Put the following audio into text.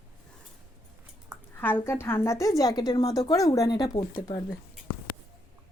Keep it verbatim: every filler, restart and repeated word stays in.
হালকা ঠান্ডাতে জ্যাকেটের মতো করে উড়ান এটা পরতে পারবে।